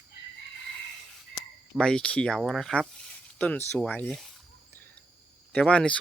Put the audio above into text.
ใบเขียวนะครับ ต้นสวย แต่ว่าใน